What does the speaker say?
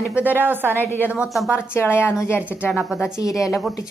ഞാനിപ്പോൾ ഇതൊരു അവസാനമായിട്ട് അത് മൊത്തം പറിച്ച് കളയാന്ന് വിചാരിച്ചിട്ടാണ്. അപ്പോൾ അതാ ചീരയില പൊട്ടിച്ച്.